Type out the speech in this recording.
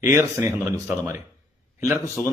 ഏറെ സ്നേഹം നിറഞ്ഞ ഉസ്താദുമാരെ, എല്ലാവർക്കും സുഖം.